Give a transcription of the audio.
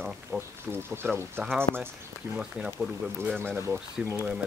Tu potravu taháme, tím vlastně napodobujeme nebo simulujeme.